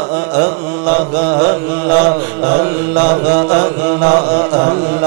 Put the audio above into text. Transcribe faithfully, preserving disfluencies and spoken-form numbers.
अल्लाह अल्लाह अल्लाह अल्लाह।